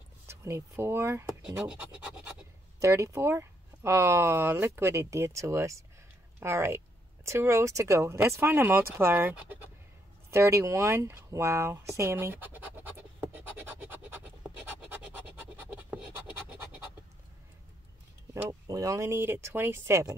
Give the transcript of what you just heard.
24. Nope. 34. Oh, look what it did to us. All right. 2 rows to go. Let's find a multiplier. 31. Wow, Sammy. Nope, we only needed 27.